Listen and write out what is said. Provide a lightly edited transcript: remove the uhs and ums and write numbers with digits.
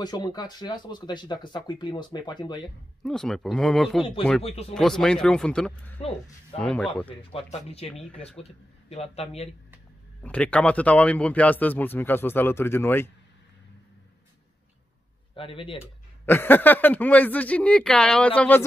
Și-o mâncat și asta, o dar și dacă sacul e plin, o să mai poate îndoie? Nu se mai pot. Pot să mai intru eu în fântână? Nu. Nu mai pot. Cu atâta glicemie crescută, de la atâta miere. Cred că cam atâta, oameni buni, pe astăzi. Mulțumim că ați fost alături de noi. La revedere. Nu mai zici nica, s-a văzut.